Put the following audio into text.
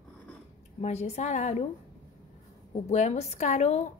Manje salad ou, ou bwè Moscato.